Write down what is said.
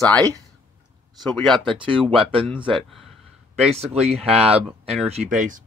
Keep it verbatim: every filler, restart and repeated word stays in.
Scythe. So we got the two weapons that basically have energy-based.